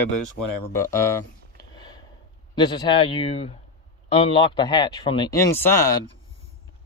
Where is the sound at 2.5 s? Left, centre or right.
Centre.